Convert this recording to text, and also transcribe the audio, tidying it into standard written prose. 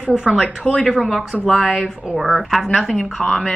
If we're from like totally different walks of life or have nothing in common.